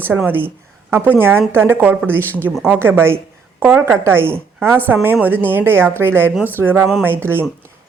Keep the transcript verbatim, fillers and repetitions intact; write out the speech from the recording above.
മതി. അപ്പോൾ ഞാൻ തന്റെ കോൾ പ്രതീക്ഷിക്കും. Okay, bye. Call കട്ടായി. ആ സമയം ഒരു നീണ്ട യാത്രയിലായിരുന്നു ശ്രീറാമും മൈഥിലിയും.